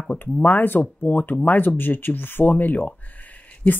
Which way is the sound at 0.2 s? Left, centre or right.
Left.